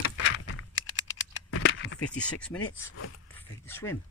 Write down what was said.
56 minutes, feed the swim.